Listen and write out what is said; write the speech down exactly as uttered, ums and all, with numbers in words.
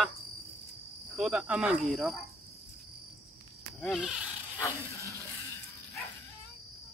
Toda a mangueira, ó. Tá vendo?